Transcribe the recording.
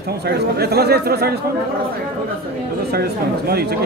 تھاوُن سایڈَس پَہَن۔ ہے، تَلہٕ حظ، ہے، تھوڑا سایڈَس پَہَن۔ تھوڑا سایڈَس پَہَن۔ ژٕ ما یہِ ژےٚ کیٛاہ؟